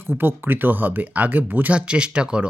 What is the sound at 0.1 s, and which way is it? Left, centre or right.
Speech, right.